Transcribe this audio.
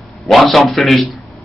Once I'm finished,